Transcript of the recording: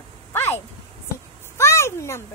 5. See, 5 numbers.